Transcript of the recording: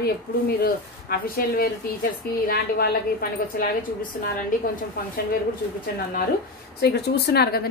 ఎప్పుడు మీరు official wear టీచర్స్కి ఇలాంటి వాళ్ళకి పనికొచ్చేలాగే చూపిస్తున్నారండి, కొంచెం ఫంక్షన్ వేర్ కూడా చూపించండి అన్నారు. సో ఇక్కడ చూస్తున్నారు కదా.